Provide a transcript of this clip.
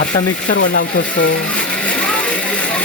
आता मिक्सरवर लावतोस तो.